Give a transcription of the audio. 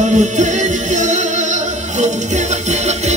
되니까.